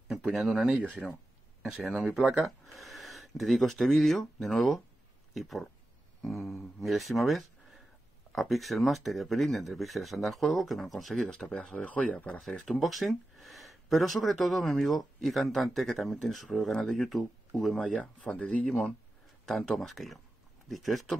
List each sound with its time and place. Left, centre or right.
0.3 s speech: centre; by 12.4 s left
12.4 s speech: centre
17.9 s speech: centre